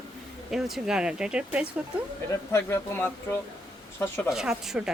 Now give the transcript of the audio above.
এ হচ্ছে গাড়াটা, এটার প্রাইস কত? এটা থাকবে আপু মাত্র 700 টাকা। 700 টাকা।